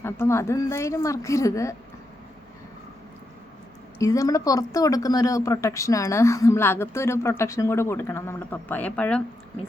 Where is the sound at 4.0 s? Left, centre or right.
Centre.